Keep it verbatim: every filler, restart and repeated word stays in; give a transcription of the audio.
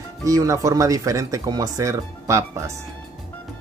Y una forma diferente como hacer papas.